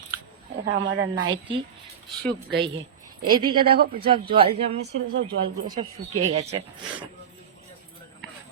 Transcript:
हमारा নাইটি শুক গই है। এইদিকে দেখো সব জল জমেছিল, সব জলগুলো সব শুকিয়ে গেছে।